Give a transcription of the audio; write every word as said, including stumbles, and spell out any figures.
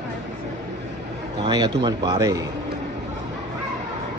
I got too much body.